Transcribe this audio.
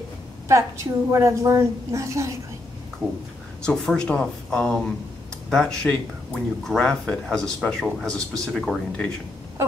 Back to what I've learned mathematically. Cool. So first off, that shape, when you graph it, has a specific orientation. Oh.